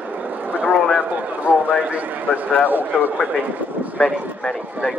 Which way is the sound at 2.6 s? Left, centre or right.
Right.